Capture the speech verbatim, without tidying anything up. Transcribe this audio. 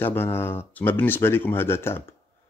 تعب. أنا تما بالنسبة لكم هذا تعب.